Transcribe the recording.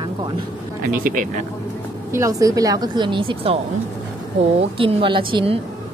างก่อน อันนี้11นะ ที่เราซื้อไปแล้วก็คืออันนี้12โหกินวันละชิ้น